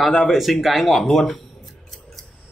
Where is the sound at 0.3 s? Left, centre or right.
Centre.